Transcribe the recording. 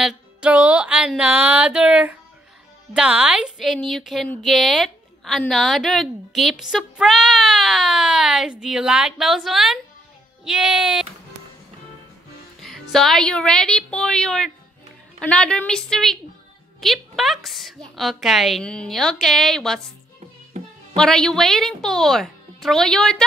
Throw another dice and you can get another gift surprise. Do you like those one? Yay! So are you ready for your another mystery gift box? Yeah. Okay. What are you waiting for? Throw your